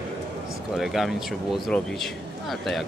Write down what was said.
Z kolegami trzeba było zrobić, ale tak jak.